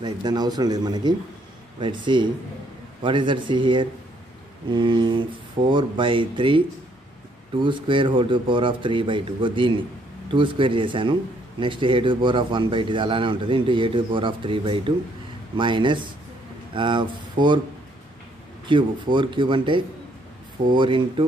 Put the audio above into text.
Right, దాని అవసరం లేదు మనకి. Right, see what is that? See here, 4 by 3 2 square whole to power of 3 by 2. దీన్ని two square చేశాను. Next a to power of 1 by 2 అలానే ఉంటుంది, into a to power of 3 by 2 minus 4 cube. 4 cube అంటే four into.